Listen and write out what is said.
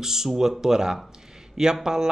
Sua Torá. E a